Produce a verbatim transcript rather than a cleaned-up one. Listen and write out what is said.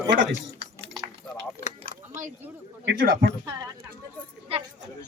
Photo తీసు. ఇటు చూడు, ఫోటో.